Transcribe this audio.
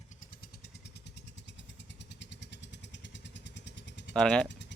பாருங்கள்.